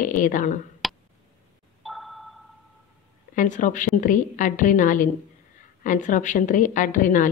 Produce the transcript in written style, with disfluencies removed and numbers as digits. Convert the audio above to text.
ഏതാണ്? Answer option 3 adrenaline. Answer option 3 adrenaline.